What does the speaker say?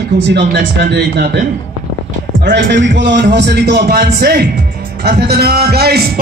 Kung sino ang next candidate natin. Alright, may we call on Joselito Avance. At ito na nga, guys.